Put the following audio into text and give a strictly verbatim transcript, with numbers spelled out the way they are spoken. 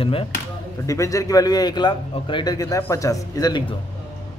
में। तो डिबेंचर की वैल्यू है एक लाख और क्रेडिटर कितना है? पचास। इधर लिख दो।